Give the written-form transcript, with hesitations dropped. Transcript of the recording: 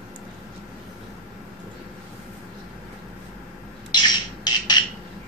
(no speech)